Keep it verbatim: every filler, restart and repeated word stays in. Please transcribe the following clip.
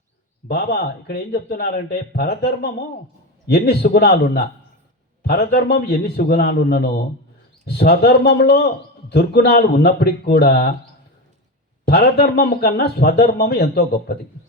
బాబా ఇక్కడ ఏం చెప్తున్నారంటే, పరధర్మము ఎన్ని సుగుణాలున్నా, పరధర్మం ఎన్ని సుగుణాలున్ననో స్వధర్మంలో దుర్గుణాలు ఉన్నప్పటికి కూడా పరధర్మము కన్నా స్వధర్మము ఎంతో గొప్పది.